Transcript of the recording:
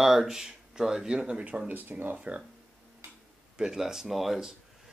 Large drive unit. Let me turn this thing off here. Bit less noise.